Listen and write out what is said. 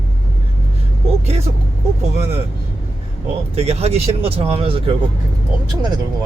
꼭 계속 꼭 보면은 되게 하기 싫은 것처럼 하면서 결국 엄청나게 놀고.